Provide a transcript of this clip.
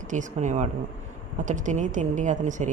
తీసుకునేవాడు. అతడు తినే తిండి అతని.